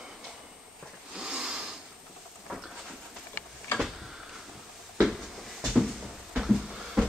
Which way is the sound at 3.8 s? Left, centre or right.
Centre.